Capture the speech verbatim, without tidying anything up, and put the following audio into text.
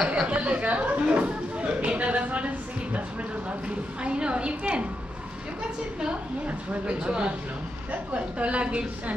Talaga? Tita, that's not a seat. That's where the luggage. I know, you can. You can sit now. That's where the Which luggage, no? That one. Ito luggage.